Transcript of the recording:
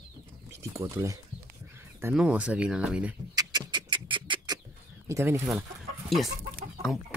Piticotule. Dar nu o să vină la mine. Uite, a venit femela. Yes! Am.